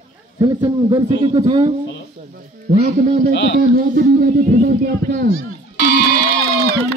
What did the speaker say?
Selection गरिसकेको छ। उहाँको नाम रहेको छ नुवाकोट युनाइटेड फुटबल क्लबका।